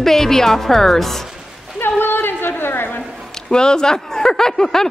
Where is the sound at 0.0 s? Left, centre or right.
Centre.